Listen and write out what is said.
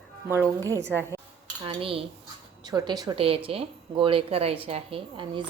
मळून घ्यायचं आहे आणि छोटे छोटे याचे गोळे करायचे आहे आणि.